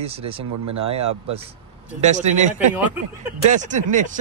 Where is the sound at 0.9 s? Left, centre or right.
Right.